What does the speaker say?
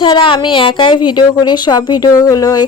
এছাড়া আমি একাই ভিডিও করি সব ভিডিওগুলো।